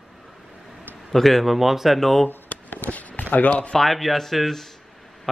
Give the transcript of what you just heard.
Okay, my mom said no. I got 5 yeses.